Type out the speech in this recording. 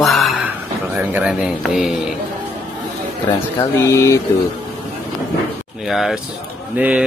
Wah, keren-keren nih. Nih. Keren sekali tuh. Nih guys, ini.